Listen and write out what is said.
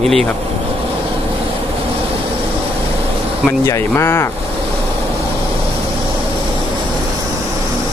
อีหลีครับ มันใหญ่มาก